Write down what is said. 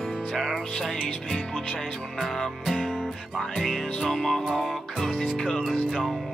Times change, people change when I'm in. My hands on my heart, 'cause these colors don't.